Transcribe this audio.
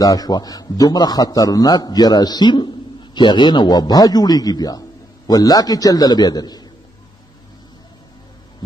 شوه، دومره خطرناک جراثیم چې هغې نه وبا جوړېږي، بیا والله کې چل دله بیا درځي.